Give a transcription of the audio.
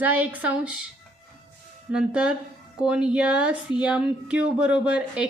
X अंश. नंतर कोन SMQ बरोबर.